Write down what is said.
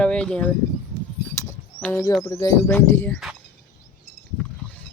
હવે જાય હવે. અહીંયા જો આપણે ગાયો બાંધી છે.